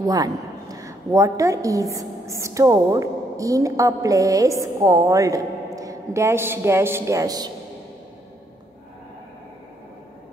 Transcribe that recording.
1. Water is stored in a place called dash dash dash.